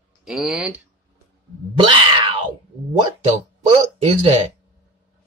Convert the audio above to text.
And blow! What the fuck is that?